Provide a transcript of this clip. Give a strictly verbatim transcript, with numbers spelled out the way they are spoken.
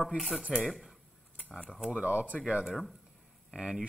Piece of tape uh, to hold it all together, and you